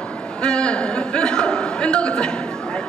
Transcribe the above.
うん、運動靴。